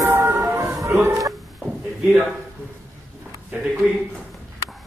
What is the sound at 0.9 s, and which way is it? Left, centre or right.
Chicken, right.